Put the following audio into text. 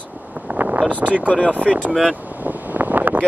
Can stick on your feet, man. You can get.